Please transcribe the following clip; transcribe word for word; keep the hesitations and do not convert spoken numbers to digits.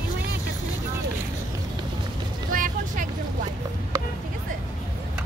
হয়ে একটা ছেলেকে বিয়ে করছে। তো এখন সে একজন ওয়াইফ, ঠিক আছে?